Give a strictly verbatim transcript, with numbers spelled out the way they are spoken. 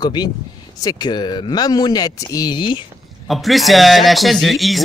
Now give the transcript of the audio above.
Copines, c'est que Mamounette Ili. En plus, euh, la chaîne de Is.